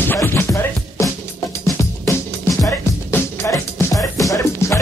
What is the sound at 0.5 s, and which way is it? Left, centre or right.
Music, left.